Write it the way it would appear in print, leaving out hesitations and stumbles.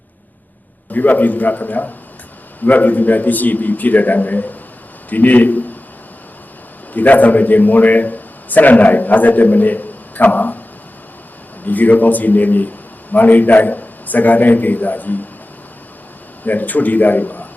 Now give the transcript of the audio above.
မိဘပြည်သူများခင်ဗျာ၊ မိဘပြည်သူများသိရှိပြီးဖြစ်တဲ့အတိုင်းပဲ ဒီနေ့ ဒေသစံတော်ချိန် မွန်းလွဲ 12 နာရီ 51 မိနစ်ခန့်မှာ နေပြည်တော်ကောင်စီနယ်မြေ မန္တလေးတိုင်း စစ်ကိုင်းတိုင်းဒေသကြီးနဲ့ တချို့ဒေသတွေမှာ။